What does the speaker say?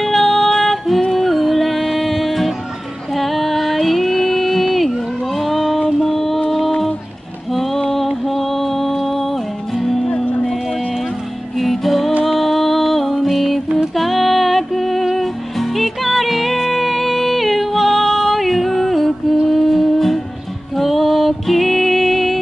あふれ太陽も微笑んで瞳深く光をゆく時。